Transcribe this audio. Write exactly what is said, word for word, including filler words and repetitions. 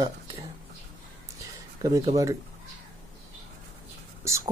आते हैं। कभी कभार।